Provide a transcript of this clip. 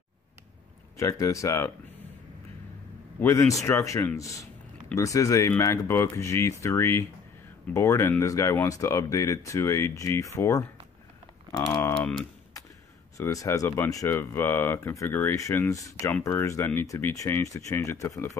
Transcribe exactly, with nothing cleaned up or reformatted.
Check this out. With instructions. This is a MacBook G three board, and this guy wants to update it to a G four. Um, so this has a bunch of uh, configurations, jumpers that need to be changed to change it to the